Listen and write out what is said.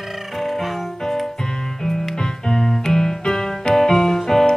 (no speech)